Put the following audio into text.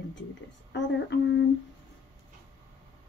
And do this other arm.